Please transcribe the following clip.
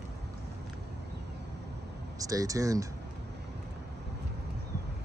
Stay tuned.